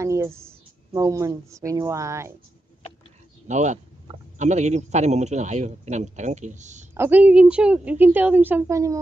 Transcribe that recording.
Funniest moments when you were high? No, I'm not really funny moments when I'm high, when I'm drunk, yes. Okay, you can tell them some funny moments.